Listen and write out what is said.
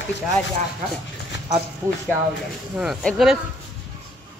पिटाए जात है, अब पूछ के आओ जल्दी। हाँ, एकरे।